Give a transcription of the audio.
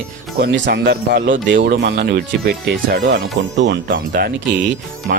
కొన్ని సందర్భాల్లో దేవుడు మనల్ని విడిచిపెట్టేశాడు అనుకుంటూ ఉంటాం. దానికి మన